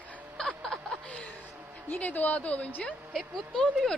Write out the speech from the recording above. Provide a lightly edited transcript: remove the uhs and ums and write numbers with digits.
Yine doğada olunca hep mutlu oluyorum.